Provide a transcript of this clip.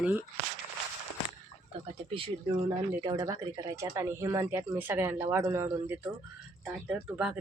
आणि तो का त्या पिशवीत दळून आणले, तेवढ्या भाकरी करायच्यात. आणि हे म्हणतात मी सगळ्यांना वाढून वाढून देतो ताट, तू भाकरी.